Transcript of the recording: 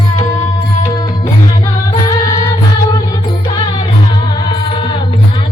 Dnyanoba Mauli Tukaram.